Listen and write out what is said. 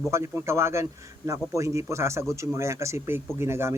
Subukan niyo pong tawagan. Naku po, hindi po sasagot yung mga yan kasi fake po ginagamit.